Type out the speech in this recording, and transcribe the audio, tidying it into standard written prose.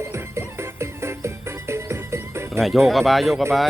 โยกเข้าไปโยกเข้าไป